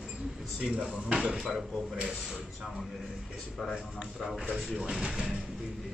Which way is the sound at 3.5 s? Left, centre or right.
Centre.